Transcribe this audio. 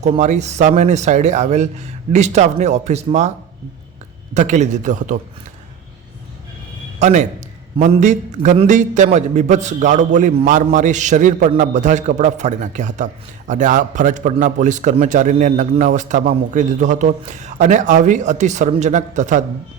મારી સામેની સાઈડે આવેલ ડિસ્ટાફની ઓફિસમાં ધકેલી દીધો હતો અને મંદી, ગંદી તેમજ બીભત્સ ગાળો બોલી માર મારી શરીર પરના બધા જ કપડાં ફાડી નાખ્યા હતા અને આ ફરજ પરના પોલીસ કર્મચારીને નગ્ન અવસ્થામાં મોકલી દીધો હતો. અને આવી અતિ શરમજનક તથા